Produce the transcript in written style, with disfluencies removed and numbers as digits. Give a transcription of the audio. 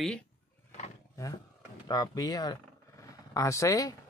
Ya, rapi, AC.